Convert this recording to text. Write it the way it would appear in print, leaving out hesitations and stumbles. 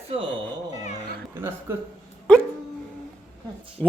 했어. 끝났어, 끝. 그렇지.